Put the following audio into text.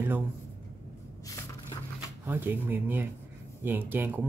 Luôn. Nói chuyện mềm nha, vàng trang cũng.